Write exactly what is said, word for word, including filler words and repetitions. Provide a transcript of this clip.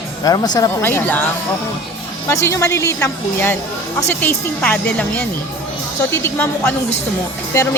Pero masarap rin yan. Okay lang. Okay. Kasi yung maliliit lang po yan. Kasi tasting paddle lang yan eh. So titikman mo kung anong gusto mo. Pero may